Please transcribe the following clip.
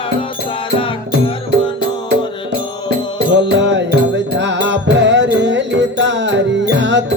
તારા કર્મનો રે લોલ. અવધા ભરેલી તારી.